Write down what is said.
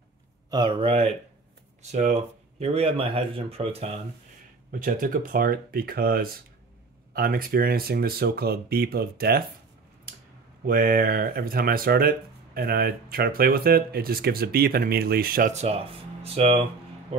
All right, so here we have my hydrogen proton, which I took apart because I'm experiencing the so-called beep of death, where every time I start it and I try to play with it, it just gives a beep and immediately shuts off. So what